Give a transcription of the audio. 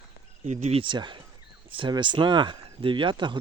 І дивіться, це весна, 9.